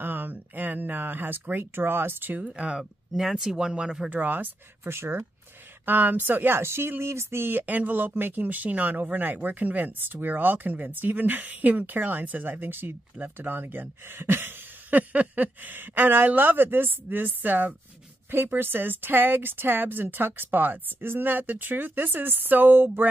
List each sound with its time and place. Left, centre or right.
0.0 s speech: right
2.4 s speech: right
2.8 s speech: centre
4.1 s speech: right
4.8 s speech: right
5.9 s speech: right
6.6 s speech: right
7.6 s speech: right
14.9 s speech: right
18.3 s speech: right